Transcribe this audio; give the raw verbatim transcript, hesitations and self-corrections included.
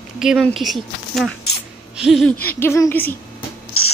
Give him kissy. Give him kissy.